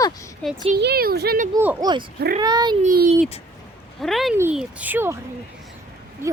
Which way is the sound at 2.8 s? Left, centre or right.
Right.